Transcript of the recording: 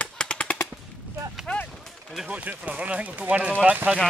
I'm just watching it for a run. I think we've got one in the back.